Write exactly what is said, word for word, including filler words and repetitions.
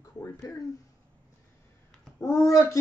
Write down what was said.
Corey Perry. Rookie.